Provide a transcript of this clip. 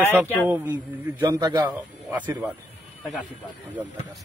सब तो जनता का आशीर्वाद है। आशीर्वाद। जनता का।